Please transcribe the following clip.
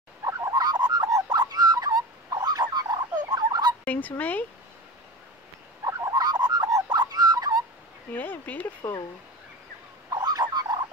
To me? Yeah, beautiful.